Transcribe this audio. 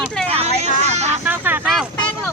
เลยอ่ะ เข้าค่ะเข้า แป้ง